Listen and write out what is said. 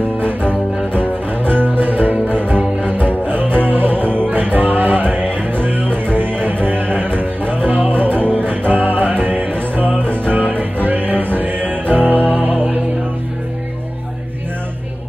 Hello, goodbye, until we meet again. Hello, goodbye, this love has got me crazy now. Never.